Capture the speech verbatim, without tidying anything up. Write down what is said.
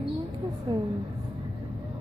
Look at him.